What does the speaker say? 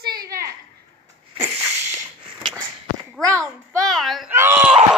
Say that. Round 5. Oh!